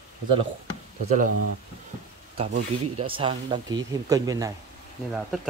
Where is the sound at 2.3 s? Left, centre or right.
Right.